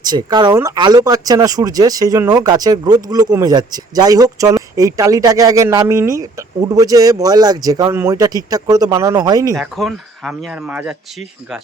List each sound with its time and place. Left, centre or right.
0.0 s speech: centre
9.6 s speech: centre